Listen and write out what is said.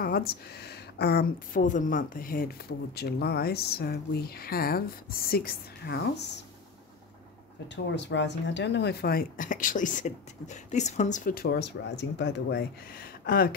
Cards for the month ahead for July. So we have sixth house for Taurus rising. I don't know if I actually said this one's for Taurus rising, by the way.